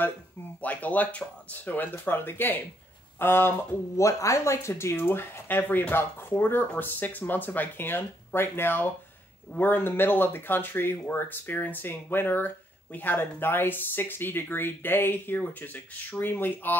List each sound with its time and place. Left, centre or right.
0.6 s speech: left
4.0 s speech: left